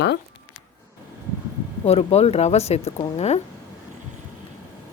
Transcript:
ஒரு பவுல் ரவை சேர்த்துக்கோங்க.